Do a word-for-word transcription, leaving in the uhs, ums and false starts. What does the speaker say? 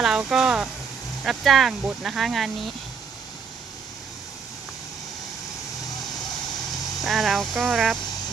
เราก็ รับจ้างบดนะคะงานนี้ ป้าเราก็รับ